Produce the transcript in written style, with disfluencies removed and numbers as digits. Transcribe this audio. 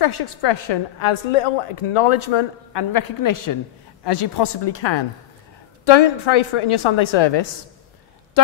Fresh expression as little acknowledgement and recognition as you possibly can. Don't pray for it in your Sunday service.